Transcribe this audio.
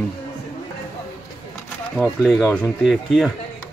Ó, que legal, juntei aqui, ó.